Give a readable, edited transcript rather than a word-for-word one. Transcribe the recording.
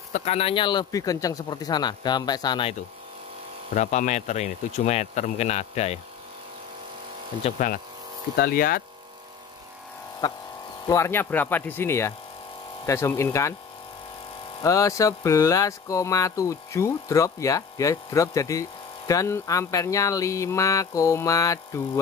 Tekanannya lebih kencang seperti sana, sampai sana itu. Berapa meter ini? 7 meter mungkin ada ya. Kencang banget. Kita lihat keluarnya berapa di sini ya. Kita zoom in kan. 11,7 drop ya. Dia drop jadi, dan ampernya 5,2.